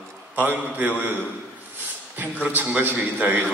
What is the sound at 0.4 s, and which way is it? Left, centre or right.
Speech, right.